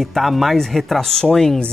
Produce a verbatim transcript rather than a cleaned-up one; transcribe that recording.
Evitar mais retrações.